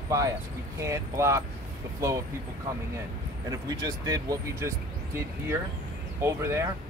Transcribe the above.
By us. We can't block the flow of people coming in. And if we just did what we just did here, over there,